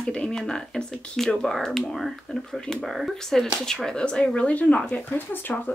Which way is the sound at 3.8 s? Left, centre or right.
Centre.